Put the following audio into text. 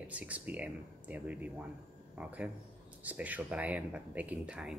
At 6 p.m. there will be one. Okay? Special Brian, but back in time.